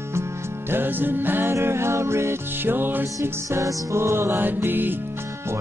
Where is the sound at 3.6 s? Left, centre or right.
Right.